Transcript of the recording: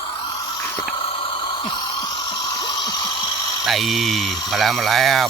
ไอมาแล้วมาแล้ว